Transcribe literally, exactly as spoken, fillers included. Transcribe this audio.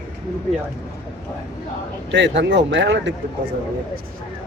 டேய் தங்கம், மேலே டிப் சாமி.